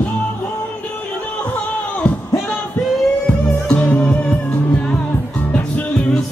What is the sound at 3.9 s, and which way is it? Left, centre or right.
Music, left.